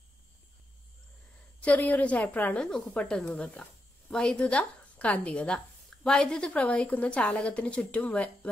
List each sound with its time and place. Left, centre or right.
1.6 s a woman's voice: centre